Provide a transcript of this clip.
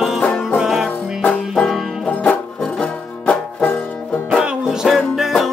Rock me. I was heading down.